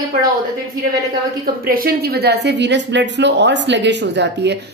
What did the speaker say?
पड़ा होता है तो inferior vena cava की कंप्रेशन की वजह से venous blood flow और स्लगिश हो जाती है।